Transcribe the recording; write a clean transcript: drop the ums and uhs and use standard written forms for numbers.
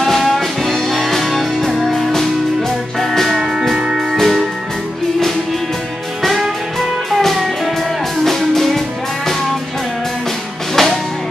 Get down, turn, dirt town boots with me. Yeah, I said get down, turn, dirt.